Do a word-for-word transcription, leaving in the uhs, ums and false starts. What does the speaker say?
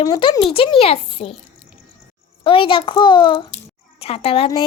মতো নিচে নিয়ে আসছে। ওই দেখো, ছাতা বানায়।